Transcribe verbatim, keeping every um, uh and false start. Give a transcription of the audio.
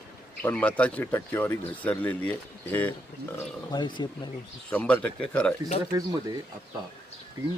पण मताची टक्केवारी घसरलेली आहे हे अं, शंभर टक्के खरं आहे. तिसऱ्या फेजमध्ये आता तीन.